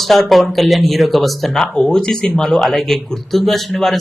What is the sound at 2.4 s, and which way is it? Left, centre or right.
Speech, centre.